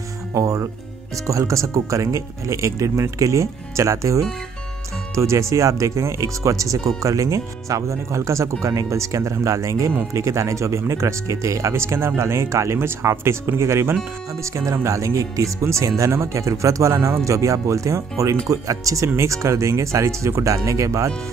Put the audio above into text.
और इसको हल्का सा कुक करेंगे पहले 1-1.5 मिनट के लिए चलाते हुए। तो जैसे ही आप देखेंगे एग्स को अच्छे से कुक कर लेंगे। साबूदाने को हल्का सा कुक करने के बाद इसके अंदर हम डाल देंगे मूंगफली के दाने जो अभी हमने क्रश किए थे। अब इसके अंदर हम डाल देंगे काली मिर्च हाफ टी स्पून के करीबन। अब इसके अंदर हम डाल देंगे 1 टीस्पून सेंधा नमक या फिर व्रत वाला नमक जो भी आप बोलते हो, और इनको अच्छे से मिक्स कर देंगे सारी चीज़ों को डालने के बाद।